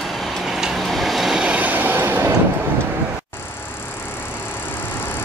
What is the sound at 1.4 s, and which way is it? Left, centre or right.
Train, right.